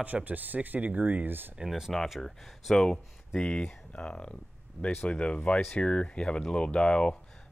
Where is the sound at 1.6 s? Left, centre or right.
Centre.